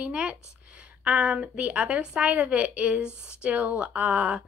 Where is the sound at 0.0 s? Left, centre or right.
Centre.